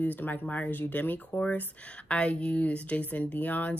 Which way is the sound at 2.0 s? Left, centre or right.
Left.